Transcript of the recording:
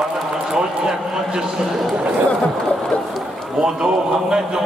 私正直な気持ちです。もうどう考えても。